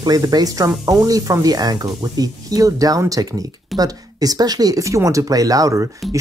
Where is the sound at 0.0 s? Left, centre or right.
Right.